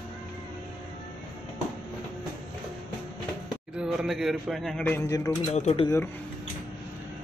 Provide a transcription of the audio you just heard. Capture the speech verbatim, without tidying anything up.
ഇത് തുറന്ന് കയറിപ്പോയാൽ ഞങ്ങളുടെ എൻജിൻ റൂമിന്റെ അകത്തോട്ട് കയറും.